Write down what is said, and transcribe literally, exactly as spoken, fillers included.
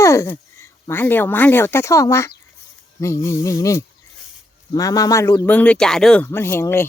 อ มาแล้วมาแล้วตาทองวะ นี่นี่นี่นี่ มามามาลุ้นเบิ่งเด้อจ้าเด้อมันแห้งเลย